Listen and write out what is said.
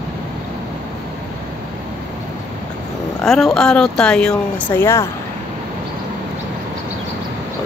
Araw-araw tayong masaya.